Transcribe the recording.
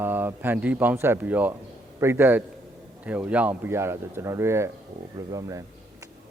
ဖန်တီးပေါင်းဆက်ပြီးတော့ပရိသတ်ထဲကိုရအောင်ပေးရတာဆိုကျွန်တော်တို့ရဲ့ဟိုဘယ်လိုပြောမလဲ။